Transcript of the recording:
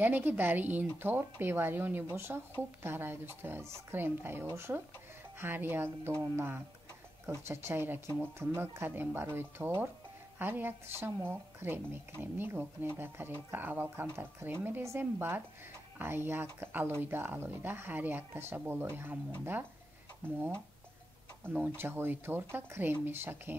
Яъне ки дар ин торт беварёнӣ боша хубтар. Ай дӯстои азиз, крем тайёр шуд. Ҳар як дона кулчачайра ки мо тунук кардем барои торт, ҳар якташа мо крем мекунем. Нигоҳ кунед, дар тарелка аввал камтар крем мерезем, баъд як алоҳида алоҳида ҳар якташа болои ҳам монда мо нончаҳои торта крем мешакем.